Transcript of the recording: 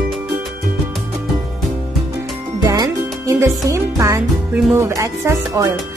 Then, in the same pan, remove excess oil.